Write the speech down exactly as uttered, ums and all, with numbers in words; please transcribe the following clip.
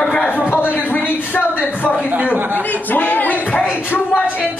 Democrats, Republicans, we need something fucking new. We, we pay too much in